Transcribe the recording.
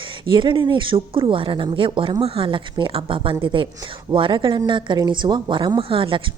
ಎರಡನೇ ಶುಕ್ರವಾರ ನಮಗೆ ವರಮಹಾಲಕ್ಷ್ಮಿ ಹಬ್ಬ ಬಂದಿದೆ. ವರಗಳನ್ನು ಕರುಣಿಸುವ ವರಮಹಾಲಕ್ಷ್ಮಿ.